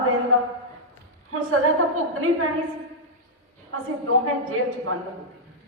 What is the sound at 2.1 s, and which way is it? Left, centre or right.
Speech, right.